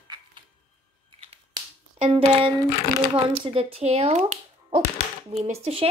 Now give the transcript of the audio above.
And then move on to the tail. Oh, we missed a shape.